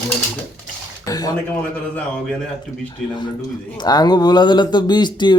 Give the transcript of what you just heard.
অনেকে মনে করে যে আমাকে এখানে একটু বৃষ্টি হলে আমরা ডুবে যাই। আঙ্গু ভোলা দিলে তো বৃষ্টি।